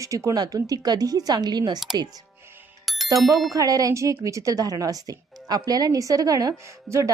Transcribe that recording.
दृष्टिकोनातून ती कधीही चांगली नसतेच. तंबाखू खाणाऱ्यांची एक विचित्र धारणा असते. आपल्याला निसर्गानं जो.